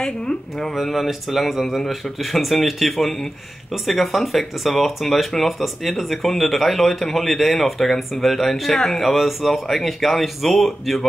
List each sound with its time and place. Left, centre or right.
0.0 s speech: centre
0.9 s speech: centre
8.7 s speech: centre
9.0 s speech: centre